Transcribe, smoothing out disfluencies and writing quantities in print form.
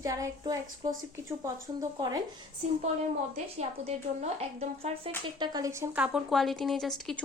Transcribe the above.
যারা একটু এক্সক্লুসিভ কিছু পছন্দ করেন সিম্পলের মধ্যে, সে আপুদের জন্য একদম পারফেক্ট একটা কালেকশন। কাপড় কোয়ালিটি নিয়ে জাস্ট কিছু।